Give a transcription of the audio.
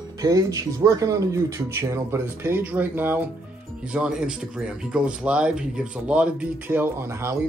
Page, he's working on a YouTube channel, but his page right now, he's on Instagram. He goes live. He gives a lot of detail on how he